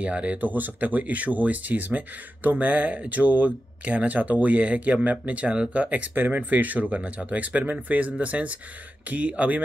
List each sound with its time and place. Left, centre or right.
0.0 s speech: right